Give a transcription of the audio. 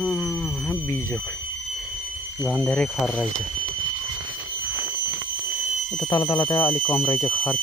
बिजोग झन् धेरै खर रहेछ। उता तल तल त अलिक कम रहेछ खर।